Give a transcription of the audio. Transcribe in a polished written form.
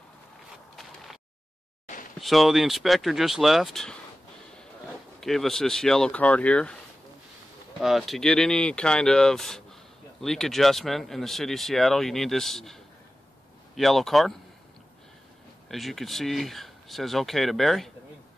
So the inspector just left, gave us this yellow card here. To get any kind of leak adjustment in the city of Seattle, you need this yellow card. As you can see, it says okay to bury.